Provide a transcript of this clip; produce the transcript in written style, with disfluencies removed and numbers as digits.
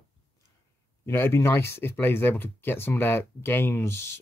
You know, it'd be nice if Blaze is able to get some of their games